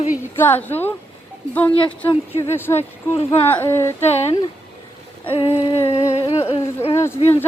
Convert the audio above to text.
Gazu, bo nie chcą ci wysłać, kurwa, ten rozwiązanie.